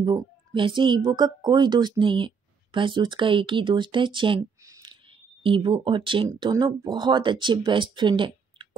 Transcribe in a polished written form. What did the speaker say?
वैसे ईबो का कोई दोस्त नहीं है, बस उसका एक ही दोस्त है चेंग। ईबो और चेंग दोनों बहुत अच्छे बेस्ट फ्रेंड हैं।